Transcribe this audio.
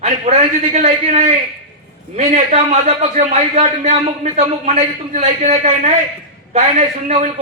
आणि पुढाऱ्यांची देखील लायकी नाही. मी नेता, माझा पक्ष, माई गाठ, मी अमुक, मी तमुक म्हणायची तुमची लायकी नाही. काय नाही, काय नाही, शून्य होईल.